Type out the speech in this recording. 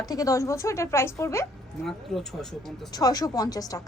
থেকে 10 বছর। এটার প্রাইস পড়বে মাত্র 650। 650 টাকা।